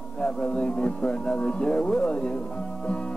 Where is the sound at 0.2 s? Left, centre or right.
Centre.